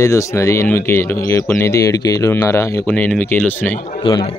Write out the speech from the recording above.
అయితే వస్తుంది 8 కేజీలు, కొన్ని అయితే 7 కేజీలు ఉన్నారా, కొన్ని 8 కేజీలు వస్తున్నాయి చూడండి.